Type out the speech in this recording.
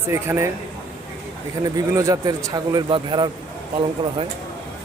এখানে এখানে বিভিন্ন জাতের ছাগলের বা ভেড়ার পালন করা হয়।